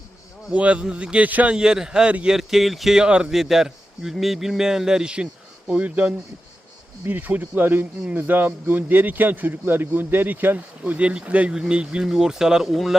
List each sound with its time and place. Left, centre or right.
0.5 s a man's voice: right
1.5 s speech: centre
3.3 s a man's voice: centre; by 10.9 s right
10.9 s a man's voice: centre